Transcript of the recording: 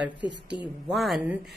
51.